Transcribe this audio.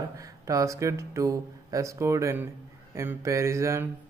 Tasked to escort and imprison.